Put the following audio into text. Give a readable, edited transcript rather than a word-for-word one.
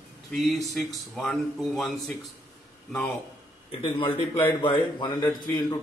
361216. Now it is multiplied by 103 into